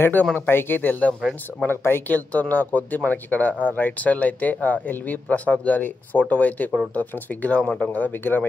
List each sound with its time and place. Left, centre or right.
0.0 s speech: left
2.1 s speech: left
7.9 s speech: left